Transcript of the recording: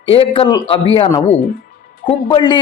ಏಕಲ್ ಅಭಿಯಾನವು ಹುಬ್ಬಳ್ಳಿ.